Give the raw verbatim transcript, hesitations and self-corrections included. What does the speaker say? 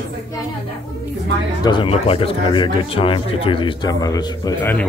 Doesn't look like it's gonna be a good time to do these demos, but anyway.